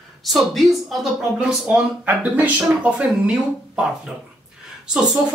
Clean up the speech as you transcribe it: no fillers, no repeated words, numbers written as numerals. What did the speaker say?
So these are the problems on admission of a new partner. So far.